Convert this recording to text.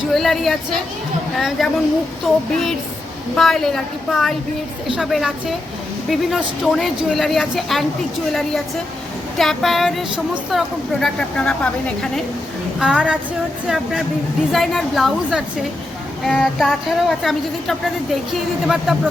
Jewellery আছে, যেমন মুক্তো, বিডস, পার্লের আর কি, পার্ল বিডস এসবের আছে, বিভিন্ন স্টোনের জুয়েলারি আছে, অ্যান্টিক জুয়েলারি আছে, ট্যাপায়ারের সমস্ত রকম প্রোডাক্ট আপনারা পাবেন এখানে। আর আছে হচ্ছে আপনার ডিজাইনার ব্লাউজ আছে, তাছাড়াও আছে, আমি যদি একটু আপনাদের দেখিয়ে দিতে পারতাম।